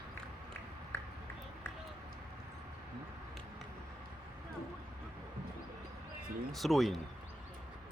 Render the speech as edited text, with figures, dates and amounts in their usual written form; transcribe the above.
스로인.